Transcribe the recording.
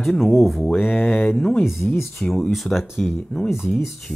De novo, não existe isso daqui, não existe.